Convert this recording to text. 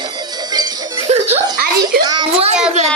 아니, 뭐 하는 거야?